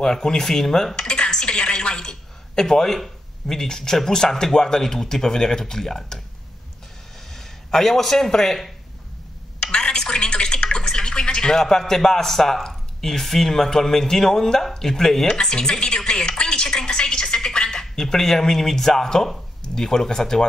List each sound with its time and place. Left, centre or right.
0.0 s speech: centre
0.9 s dishes: left
1.4 s speech: left; by 6.2 s centre
7.2 s a sound: centre
8.3 s speech: centre
9.6 s a sound: left
11.5 s speech: centre
15.5 s speech: left
16.1 s a sound: left
19.6 s speech: centre